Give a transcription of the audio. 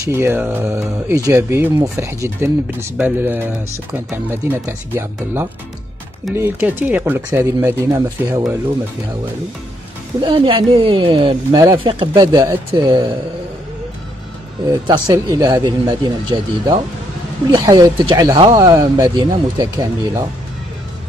شيء إيجابي ومفرح جدا بالنسبة للسكان تاع المدينة تاع سيدي عبد الله، اللي الكثير يقول لك هذه المدينة ما فيها والو ما فيها والو، والآن يعني المرافق بدأت تصل إلى هذه المدينة الجديدة واللي تجعلها مدينة متكاملة.